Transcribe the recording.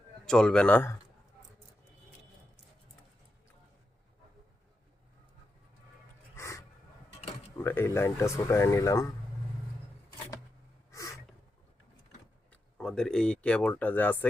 চলবে না। আমরা এই লাইনটা ছোটায় নিলাম। আমাদের এই কেবলটা যে আছে,